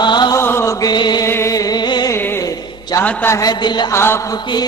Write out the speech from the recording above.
आओगे, चाहता है दिल आपकी।